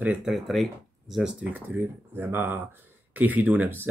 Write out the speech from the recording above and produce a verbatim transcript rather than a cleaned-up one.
très très très instructifs، زعما كيفيدونا بزاف.